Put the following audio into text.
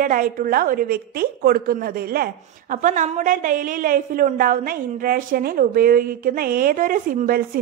ആയിട്ടുള്ള ഒരു വ്യക്തി കൊടുക്കുന്നത് അല്ലേ? അപ്പോൾ നമ്മുടെ ഡെയിലി ലൈഫിൽ ഉണ്ടാവുന്ന ഇൻട്രാക്ഷനിൽ ഉപയോഗിക്കുന്ന ഏതൊരു സിമ്പൽസിനും.